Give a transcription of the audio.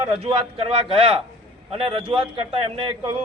રજૂઆત કરવા ગયા અને રજૂઆત કરતા એમને કહ્યું.